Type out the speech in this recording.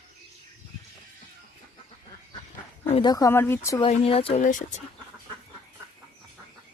ওই দেখো আমার বিচ্ছু বাহিনীরা চলে এসেছে।